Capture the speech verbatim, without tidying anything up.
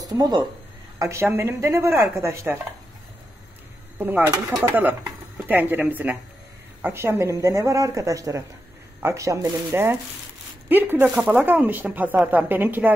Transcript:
Dostum olur. Akşam menümde ne var arkadaşlar? Bunun ağzını kapatalım. Bu tenceremizine. Akşam menümde ne var arkadaşlarım? Akşam menümde bir kilo kapalak almıştım pazardan. Benimkiler.